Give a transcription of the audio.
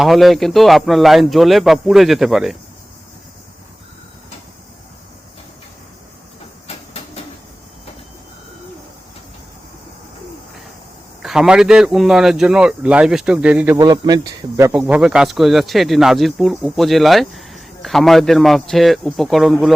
তাহলে কিন্তু আপনার লাইন জ্বলে বা পুড়ে যেতে পারে। খামারিদের উন্নয়নের জন্য livestock dairy development ব্যাপকভাবে কাজ করে যাচ্ছে। এটি নাজিরপুর উপজেলায় খামারিদের মাঝে উপকরণগুলো।